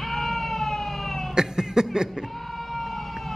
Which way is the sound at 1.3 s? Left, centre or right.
Centre.